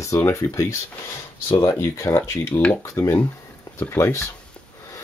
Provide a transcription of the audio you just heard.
On every piece so that you can actually lock them in to place.